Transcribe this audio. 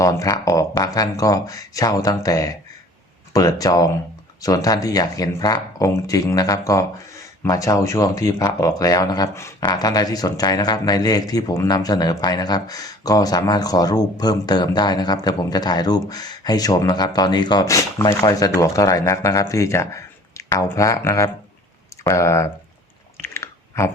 อนพระออกบางท่านก็เช่าตั้งแต่ เปิดจอง ส่วนท่านที่อยากเห็นพระองค์จริงนะครับ ก็ มาเช่าช่วงที่พระออกแล้วนะครับท่านใดที่สนใจนะครับ ในเลขที่ผมนำเสนอไปนะครับ ก็สามารถขอรูปเพิ่มเติมได้นะครับเดี๋ยวผมจะถ่ายรูปให้ชมนะครับ ตอนนี้ก็ไม่ค่อยสะดวกเท่าไหร่นักนะครับ ที่จะ เอาพระนะครับ เอา